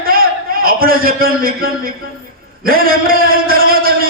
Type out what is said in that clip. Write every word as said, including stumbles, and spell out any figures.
అప్పుడే చెప్పాను మీకు, నేను ఎమ్మెల్యే అయిన తర్వాత మీ.